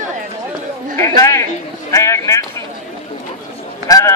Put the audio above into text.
En dag, da Erik Nielsen havde